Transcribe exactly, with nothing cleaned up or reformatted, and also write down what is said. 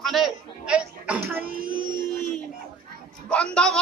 এই গন্ধ।